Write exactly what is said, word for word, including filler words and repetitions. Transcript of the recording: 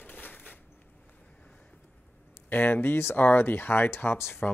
And these are the high tops from